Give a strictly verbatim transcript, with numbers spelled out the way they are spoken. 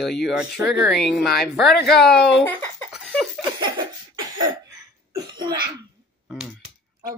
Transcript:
You are triggering my vertigo. Mm.